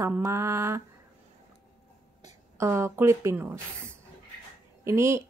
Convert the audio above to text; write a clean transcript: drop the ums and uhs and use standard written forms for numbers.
Sama kulit pinus. Ini.